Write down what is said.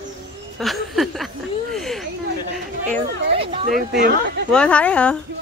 Em đang tìm mới thấy hả?